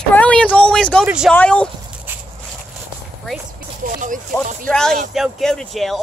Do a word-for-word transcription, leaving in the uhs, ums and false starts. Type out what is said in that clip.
Australians always go to jail. Race people always get Australians don't go to jail.